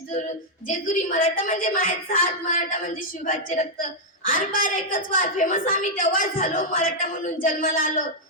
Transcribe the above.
जेजुरी. मराठा म्हणजे मायेचा हात, मराठा म्हणजे शिवबाचे रक्त. आरपार एकच वार, फेमस आम्ही तेव्हा झालो, मराठा म्हणून जन्माला आलो.